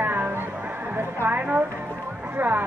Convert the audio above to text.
Down to the final drop.